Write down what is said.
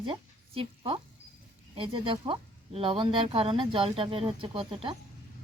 যে চিপ্প, এই যে দেখো লবণ দেওয়ার কারণে জলটা বের হচ্ছে কতটা।